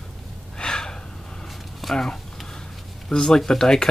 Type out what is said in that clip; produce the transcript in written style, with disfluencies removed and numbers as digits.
Wow. This is like the die cut.